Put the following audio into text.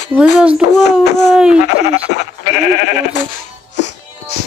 Вы раздуваетесь.